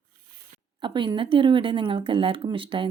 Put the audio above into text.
അപ്പോൾ ഇന്നത്തെ ഒരു വീഡിയോ നിങ്ങൾക്ക് എല്ലാവർക്കും ഇഷ്ടമായി.